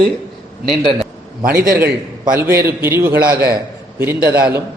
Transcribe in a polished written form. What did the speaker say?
நின்றனர். மனிதர்கள் பல்வேறு பிரிவுகளாக பிரிந்ததாலும்.